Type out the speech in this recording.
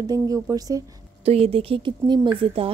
देंगे ऊपर से। तो ये देखिए कितनी मज़ेदार।